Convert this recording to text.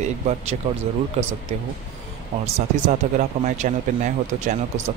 एक बार चेकआउट ज़रूर कर सकते हो। और साथ ही साथ अगर आप हमारे चैनल पर नए हो तो चैनल को।